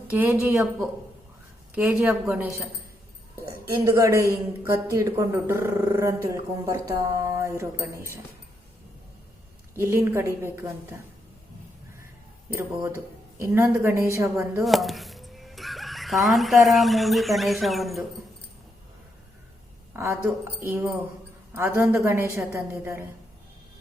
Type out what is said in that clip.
KGF Ganesha ಹಿಂದ್ಗಡೆ ಹಿಂಗೆ ಕತ್ತಿ ಹಿಡ್ಕೊಂಡು ಡುರ್ರ್ ಅಂತ ಇಳ್ಕೊಂಡ್ ಬರ್ತಾ ಇರೋ ಗಣೇಶ. ಇಲ್ಲಿನ ಕಡಿಬೇಕು ಅಂತ ಇರಬಹುದು. ಇನ್ನೊಂದು ಗಣೇಶ ಬಂದು ಕಾಂತಾರ ಮೂವಿ ಗಣೇಶ ಒಂದು, ಅದು ಇವು ಅದೊಂದು ಗಣೇಶ ತಂದಿದ್ದಾರೆ.